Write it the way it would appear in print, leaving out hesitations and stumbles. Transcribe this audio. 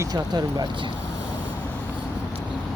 İki atarım belki.